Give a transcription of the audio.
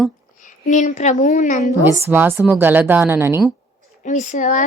నేను ప్రభువునందు విశ్వాసము గలదాననని. విశ్వాస.